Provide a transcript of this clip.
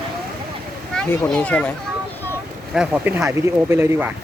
พี่คนนี้ใช่ไหม ขอเป็นถ่ายวิดีโอไปเลยดีกว่า